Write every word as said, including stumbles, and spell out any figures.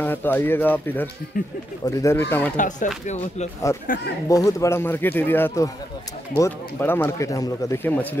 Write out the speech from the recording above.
है तो आइएगा आप इधर। और इधर भी टमाटर और बहुत बड़ा मार्केट एरिया है, तो बहुत बड़ा मार्केट है हम लोग का। देखिए मछली।